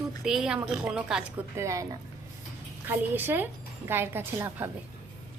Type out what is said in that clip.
কিছুতেই আমাকে কোনো কাজ করতে দেয় না, খালি এসে গায়ের কাছে লাফাবে।